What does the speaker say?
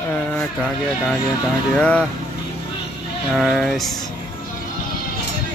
कहाँ गया कहाँ गया कहाँ गया?